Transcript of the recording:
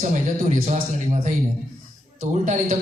સમય જતું રહે શ્વાસનળીમાં થઈને, તો ઉલટાની.